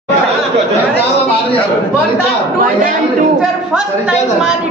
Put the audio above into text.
Vardhan 2 first time.